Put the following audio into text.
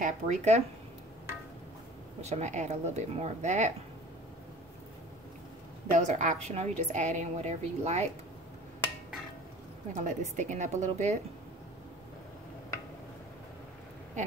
Paprika, which I'm going to add a little bit more of that. Those are optional. You just add in whatever you like. We're going to let this thicken up a little bit. And